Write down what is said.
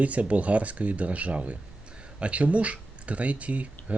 Болгарської держави. А чому ж Третій